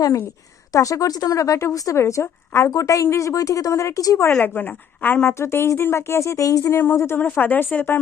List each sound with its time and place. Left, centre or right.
0.7 s speech: left
2.6 s speech: left
4.4 s a woman's voice: left
5.4 s speech: left
6.7 s speech: left
7.2 s a woman's voice: left